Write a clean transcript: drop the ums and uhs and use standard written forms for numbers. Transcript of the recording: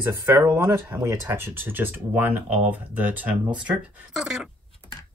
A ferrule on it, and we attach it to just one of the terminal strip.